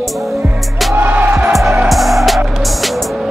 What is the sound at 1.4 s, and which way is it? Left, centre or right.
Music, centre.